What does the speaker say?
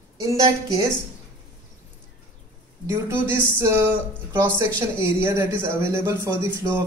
In that case, due to this cross section area that is available for the flow of